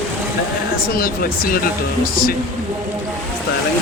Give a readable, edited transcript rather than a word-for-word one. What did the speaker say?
ഒന്ന് ഫ്ലെക്സ് ഇങ്ങോട്ട് കിട്ടും, കുറച്ച് സ്ഥലം.